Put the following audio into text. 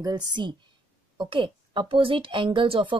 C. Okay, opposite angles of a